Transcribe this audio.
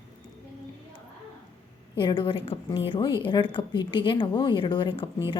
2.5 cup ನೀರು, 2 cup ಹಿಟ್ಟಿಗೆ ನಾವು 2.5 ಕಪ್ ನೀರು.